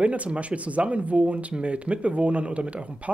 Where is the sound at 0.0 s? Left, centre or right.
Right.